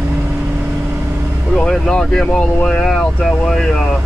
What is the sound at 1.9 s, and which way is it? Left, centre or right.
Speech, centre.